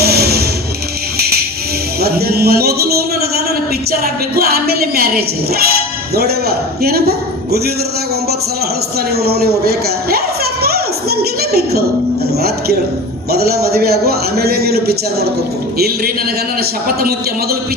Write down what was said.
ಮತ್ತೆ? ಮೊದಲು ನನಗ ನನ್ನ ಪಿಕ್ಚರ್ ಆಗ್ಬೇಕು, ಆಮೇಲೆ ಮ್ಯಾರೇಜ್. ನೋಡವ್ವ. ಏನಪ್ಪ? ಕುದಿಯೋದ್ರದಾಗ ಒಂಬತ್ತು ಸಲ ಹಳಸ್ತಾನೆ ನೀವು. ನೀವು ಬೇಕಾ? Yes, of course, ನನ್ಗೆಲ್ಲ ಬೇಕು. ನನ್ನ ಮಾತು ಕೇಳು. ಮೊದಲ ಮದುವೆ ಆಗು, ಆಮೇಲೆ ನೀನು ಪಿಕ್ಚರ್ ಮಾಡ್ಕೋತು. ಇಲ್ರಿ, ನನಗ ನನ್ನ ಶಪಥ ಮುಖ್ಯ. ಮೊದಲು.